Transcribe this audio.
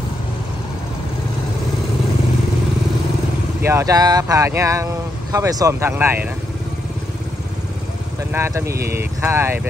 ດຽວຈະພາຍ່າງເຂົ້າໄປຊົມທາງໃນນະ ເພິ່ນໜ້າຈະມີຂາຍເປັ